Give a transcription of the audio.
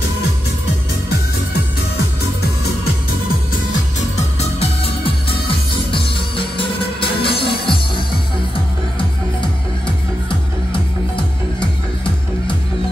(no speech)